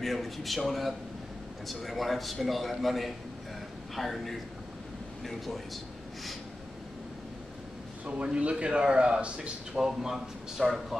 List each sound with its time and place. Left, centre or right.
0.0 s a man's voice: centre
8.0 s a man's voice: right
9.8 s a man's voice: centre